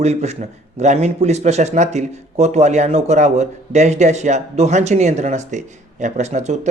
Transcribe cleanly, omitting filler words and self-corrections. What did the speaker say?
पुढील प्रश्न, ग्रामीण पोलीस प्रशासनातील कोतवाल या नोकरावर डॅश डॅश या दोहांचे नियंत्रण असते. या प्रश्नाचं उत्तर.